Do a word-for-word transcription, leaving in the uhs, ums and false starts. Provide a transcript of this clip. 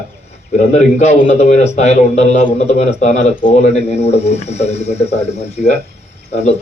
మీరందరూ ఇంకా ఉన్నతమైన స్థాయిలో ఉండాలా, ఉన్నతమైన స్థానాలకు పోవాలని నేను కూడా కోరుకుంటాను. ఎందుకంటే సాటి మనిషిగా దాంట్లో.